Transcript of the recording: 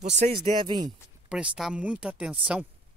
Vocês devem prestar muita atenção.